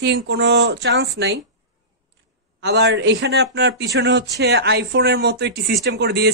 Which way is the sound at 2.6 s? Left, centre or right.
Right.